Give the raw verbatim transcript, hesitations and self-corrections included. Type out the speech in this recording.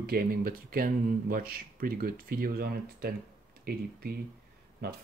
Gaming, but you can watch pretty good videos on it, ten eighty p, not.